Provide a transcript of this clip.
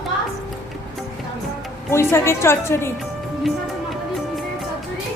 পুঁই শাকের চচ্চড়ি।